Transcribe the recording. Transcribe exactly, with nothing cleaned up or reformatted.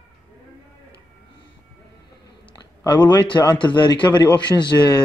I will wait until the recovery options uh,